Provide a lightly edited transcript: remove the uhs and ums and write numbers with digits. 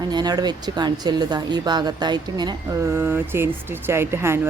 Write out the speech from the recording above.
ഞാനവിടെ വെച്ച് കാണിച്ചല്ലോ. ഈ ഭാഗത്തായിട്ട് ഇങ്ങനെ ചെയിൻ സ്റ്റിച്ചായിട്ട് ഹാൻഡ്.